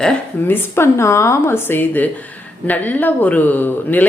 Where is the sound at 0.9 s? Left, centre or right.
Left.